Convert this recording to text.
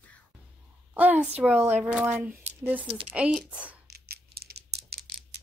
Last roll, everyone. This is 8.